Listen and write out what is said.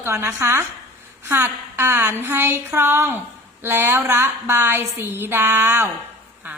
ก่อนนะคะ หัดอ่านให้คล่อง แล้วระบายสีดาว